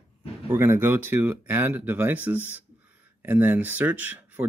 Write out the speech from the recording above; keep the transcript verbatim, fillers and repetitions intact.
We're gonna go to Add Devices and then search for